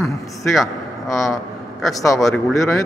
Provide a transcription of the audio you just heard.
Сега, как става регулирането?